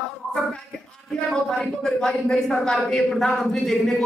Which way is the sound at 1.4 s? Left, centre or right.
Centre.